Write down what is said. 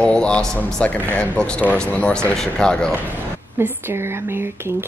Old, awesome secondhand bookstores on the north side of Chicago. Mr. American.